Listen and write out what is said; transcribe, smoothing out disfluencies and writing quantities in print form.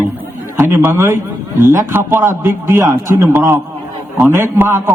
Haini bagwi lekha pora dik diya chini borok onek ma.